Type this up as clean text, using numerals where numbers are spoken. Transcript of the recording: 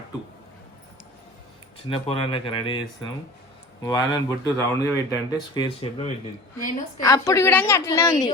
చిన్న పొరాలకి రెడీ చేస్తాం. వాళ్ళని బొట్టు రౌండ్గా పెట్టంటే స్క్వేర్ షేప్లో పెట్టింది. నేను అప్పుడు కూడా అట్లనే ఉంది.